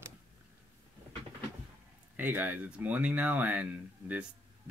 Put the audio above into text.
Hey guys, it's morning now and this